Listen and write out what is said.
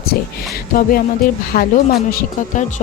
তবে আমাদের ভালো মানসিকতার।